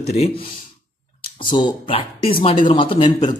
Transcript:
So practice ಮಾಡಿದ್ರೆ ಮಾತ್ರ ನೆನಪಿರುತ್ತೆ.